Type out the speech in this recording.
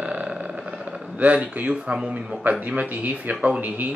ذلك يفهم من مقدمته في قوله.